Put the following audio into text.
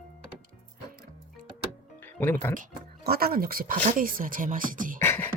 오늘부터는 꽈당은 역시 바닥에 있어야 제맛이지.